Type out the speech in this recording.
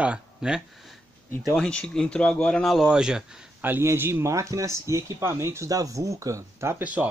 Né? Então a gente entrou agora na loja, a linha de máquinas e equipamentos da Vulcan, tá, pessoal?